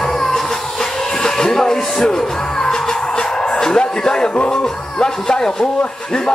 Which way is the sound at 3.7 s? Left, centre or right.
Centre.